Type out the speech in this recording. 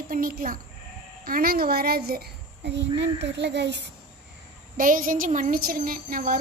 பண்ணிக்கலாம், ஆனால் அங்கே வராது. அது என்னன்னு தெரில கைஸ், தயவு செஞ்சு மன்னிச்சிருங்க. நான் வரும்.